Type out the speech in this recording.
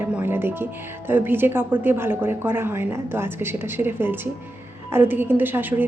ময়লা দেখি, তবে ভিজে কাপড় দিয়ে ভালো করে করা হয় না, তো আজকে সেটা সেরে ফেলছি। আর ওদিকে কিন্তু শাশুড়ি।